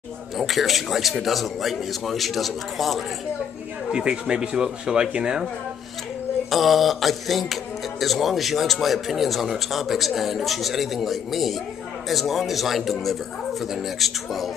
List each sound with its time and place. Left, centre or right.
0.4 s a man's voice: centre
3.9 s speech: centre
6.5 s a man's voice: centre